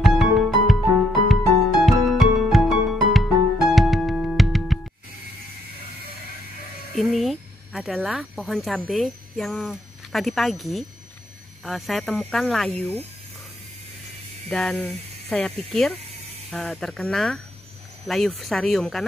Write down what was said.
Ini adalah pohon cabai yang tadi pagi saya temukan layu dan saya pikir terkena layu fusarium karena